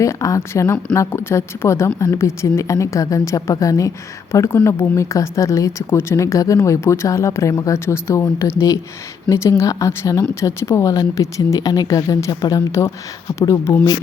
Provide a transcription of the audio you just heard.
ఆ క్షణం నాకు చచ్చిపోదాం అనిపించింది అని గగన్ చెప్పగానే పడుకున్న భూమి కాస్త లేచి కూర్చుని గగన్ వైపు చాలా ప్రేమగా చూస్తూ ఉంటుంది. నిజంగా ఆ క్షణం చచ్చిపోవాలనిపించింది అని గగన్ చెప్పడంతో అప్పుడు భూమి.